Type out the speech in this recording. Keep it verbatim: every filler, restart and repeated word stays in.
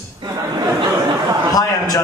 Hi, I'm John.